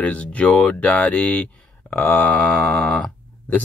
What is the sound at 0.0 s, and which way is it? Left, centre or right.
Speech, left.